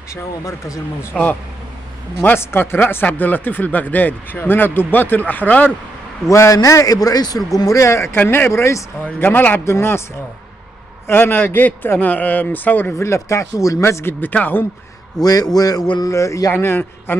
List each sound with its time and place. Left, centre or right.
0.1 s speech: left
1.1 s speech: centre
2.3 s speech: left
6.2 s a man's voice: left
7.5 s speech: left
8.2 s speech: left
8.5 s speech: left
9.2 s speech: left
11.1 s speech: left
13.0 s speech: left
14.3 s speech: left
15.1 s a man's voice: left
16.5 s speech: left